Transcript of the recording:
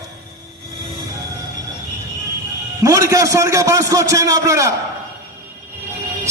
মূর্খের স্বর্গে বাস করছেন আপনারা।